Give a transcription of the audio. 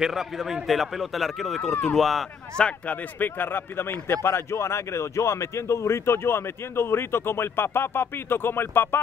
Rápidamente la pelota el arquero de Cortuluá saca, despeja rápidamente para Joan Ágredo. Joan metiendo durito, Joan metiendo durito como el papá papito, como el papá.